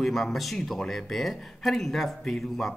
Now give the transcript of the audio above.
တွေမှာမရှိတော့လဲပဲအဲ့ဒီ left value မှာ။